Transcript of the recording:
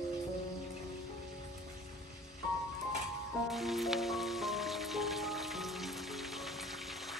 (no speech)